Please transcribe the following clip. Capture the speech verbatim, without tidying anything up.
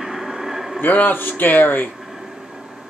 You're not scary.